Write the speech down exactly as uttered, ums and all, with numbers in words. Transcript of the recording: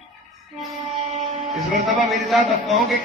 इस मर्तबा मेरे साथ अफवाहों के।